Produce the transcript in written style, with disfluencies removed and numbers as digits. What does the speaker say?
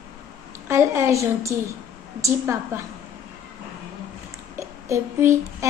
Elle est gentille, dit papa. Et puis,